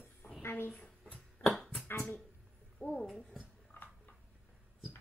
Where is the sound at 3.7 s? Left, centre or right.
Left.